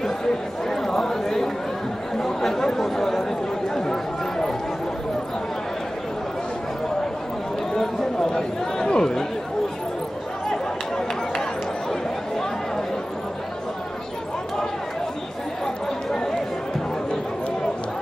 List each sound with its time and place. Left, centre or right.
0.7 s a sound: centre
2.1 s chatter: centre
7.8 s chatter: centre
8.3 s chatter: left
11.9 s chatter: centre
15.6 s chatter: centre